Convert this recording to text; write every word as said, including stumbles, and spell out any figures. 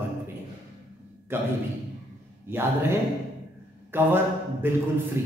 में कभी भी। याद रहे, कवर बिल्कुल फ्री।